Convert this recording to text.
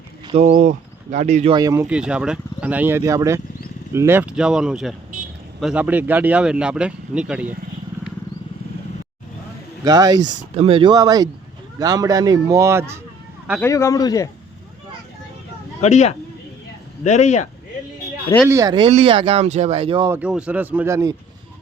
તો ગાડી જો અહીંયા મૂકી છે આપણે અને અહીંયાથી આપણે લેફ્ટ જવાનું છે. બસ આપણી ગાડી આવે એટલે આપણે નીકળીએ. ગાઈસ, તમે જો આ ભાઈ ગામડાની મોજ. આ કયું ગામડું છે? કડિયા, દરિયા, રેલિયા, રેલિયા ગામ છે ભાઈ. જો કેવું સરસ મજાની.